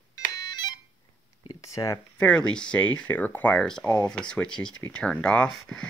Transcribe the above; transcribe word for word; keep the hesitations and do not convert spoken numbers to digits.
It's uh, fairly safe. It requires all of the switches to be turned off.